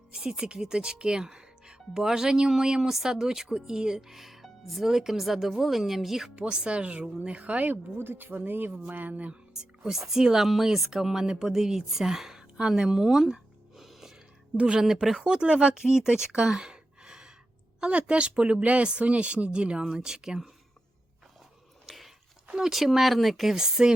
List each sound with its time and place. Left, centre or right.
0.1 s speech: centre
6.3 s speech: centre
7.9 s speech: right
8.7 s speech: right
9.9 s speech: centre
14.5 s speech: right
15.0 s speech: centre
21.8 s biting: centre
22.5 s speech: centre